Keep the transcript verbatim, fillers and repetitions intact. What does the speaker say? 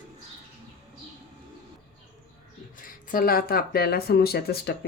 चला, आता आपल्याला समोश्याचं स्टफिंग.